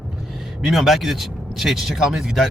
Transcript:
Bilmiyorum, belki de çiçek almayız gider.